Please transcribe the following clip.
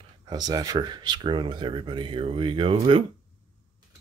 How's that for screwing with everybody? Here we go. Ooh.